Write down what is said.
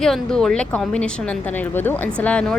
ಒಂದು ಒಳ್ಳೆ ಕಾಂಬಿನೇಷನ್ ಅಂತಲೇ ಹೇಳ್ಬೋದು. ಒಂದ್ಸಲ ನೋಡಿ.